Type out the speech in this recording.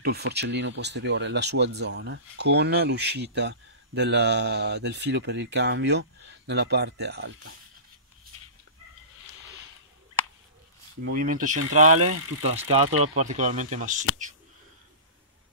Il forcellino posteriore, la sua zona, con l'uscita del filo per il cambio nella parte alta. Il movimento centrale, tutta la scatola, particolarmente massiccio.